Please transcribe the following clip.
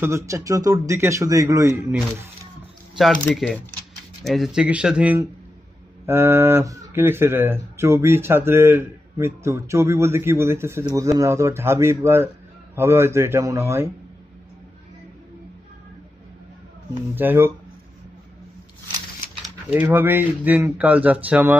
শুধু চতুর্দিকে শুধু এগুলোই নিউজ, চারদিকে। এই যে চিকিৎসাধীন, কি লিখছে এটা, চবি ছাত্রের মৃত্যু। চবি বলতে কি বোঝাইতেছে বুঝলাম না, অথবা ঢাবি বা হবে হয়তো এটা মনে হয়। যাই হোক, এইভাবেই দিনকাল যাচ্ছে আমার।